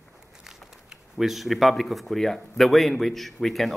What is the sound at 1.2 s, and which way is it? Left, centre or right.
Speech, centre.